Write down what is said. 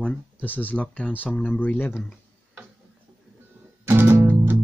This is lockdown song number 11.